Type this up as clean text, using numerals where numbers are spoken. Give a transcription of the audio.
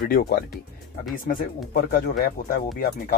Video quality. अभी इसमें से ऊपर का जो रैप होता है वो भी आप निकाल।